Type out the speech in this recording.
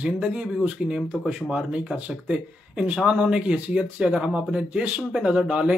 ज़िंदगी भी उसकी नेमतों का शुमार नहीं कर सकते। इंसान होने की हैसियत से अगर हम अपने जिस्म पे नज़र डालें।